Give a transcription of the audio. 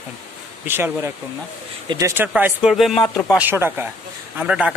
বিশাল বড় একটা ওড়না। এই ড্রেসটার প্রাইস পড়বে মাত্র 500 টাকা। আমরা ঢাকা।